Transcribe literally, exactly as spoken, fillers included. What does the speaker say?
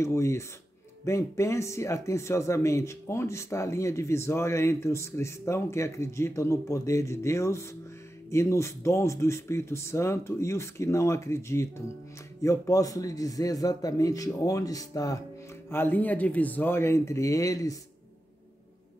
Isso? Bem, pense atenciosamente, onde está a linha divisória entre os cristãos que acreditam no poder de Deus e nos dons do Espírito Santo e os que não acreditam? E eu posso lhe dizer exatamente onde está a linha divisória entre eles.